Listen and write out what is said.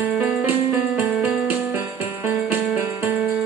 (no speech)